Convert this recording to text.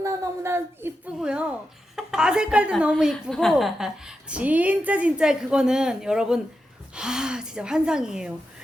너무나 이쁘고요. 아, 색깔도 너무 이쁘고 진짜 진짜 그거는 여러분, 아, 진짜 환상이에요.